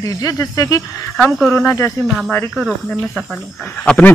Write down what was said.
दीजिए, जिससे कि हम कोरोना जैसी महामारी को रोकने में सफल हो पाएं। अपने।